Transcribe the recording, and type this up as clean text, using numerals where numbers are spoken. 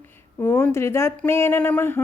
ఓం త్రిదాత్మేన నమః.